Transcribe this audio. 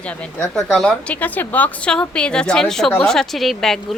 যাবেন। একটা কালার। ঠিক আছে, বক্স সহ পেয়ে যাচ্ছেন সব্যসাচীর এই ব্যাগগুলো।